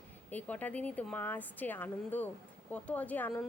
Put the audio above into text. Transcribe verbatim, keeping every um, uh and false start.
এই কটা দিনই তো মা আসছে, আনন্দ, কত যে আনন্দ।